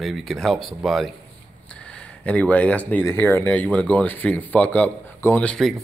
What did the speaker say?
Maybe you can help somebody. Anyway, that's neither here nor there. You want to go on the street and fuck up? Go on the street and